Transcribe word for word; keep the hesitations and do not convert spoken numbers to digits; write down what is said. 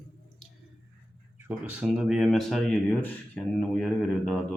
Çok ısındı diye mesaj geliyor. Kendine uyarı veriyor daha doğrusu.